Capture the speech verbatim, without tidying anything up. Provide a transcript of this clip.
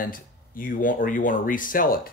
you want, or you want to resell it.